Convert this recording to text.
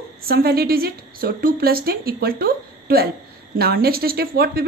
Sum value digit. So 2 plus 10 equal to 12. Now next step, what we will